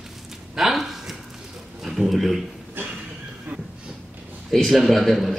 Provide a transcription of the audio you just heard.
Ng abuloy. Sa Islam, brother, wala.